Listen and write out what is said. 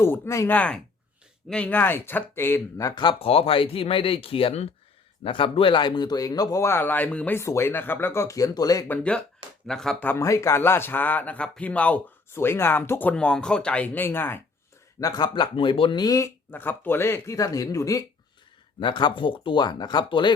สูตรง่ายๆง่ายๆ ชัดเจนนะครับ ขออภัยที่ไม่ได้เขียน นะครับด้วยลายมือตัวเองเนาะเพราะว่าลายมือไม่สวยนะครับ แล้วก็เขียนตัวเลขมันเยอะนะครับทำให้การล่าช้านะครับ พิมพ์เอาสวยงามทุกคนมองเข้าใจง่ายๆ นะครับ หลักหน่วยบนนี้นะครับ ตัวเลขที่ท่านเห็นอยู่นี้ นะครับ6ตัวนะครับ ตัวเลข